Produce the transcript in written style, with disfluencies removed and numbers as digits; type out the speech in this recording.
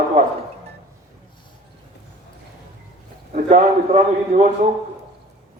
महत्वाचं. आणि त्या मित्रांनो, ही निवडणूक.